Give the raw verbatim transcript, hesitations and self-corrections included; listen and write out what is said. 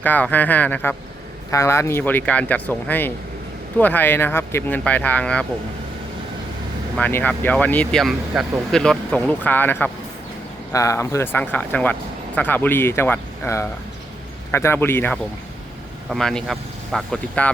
เก้าห้าห้า นะครับ ทางร้านมีบริการจัดส่งให้ ทั่วไทยนะครับ เก็บเงินปลายทางนะครับผม ประมาณนี้ครับ เดี๋ยววันนี้เตรียมจัดส่งขึ้นรถส่งลูกค้านะครับ อ่าอำเภอสังขะจังหวัดสังขบุรี จังหวัดเอ่อ กาญจนบุรีนะครับผม ประมาณนี้ครับ ฝากกดติดตาม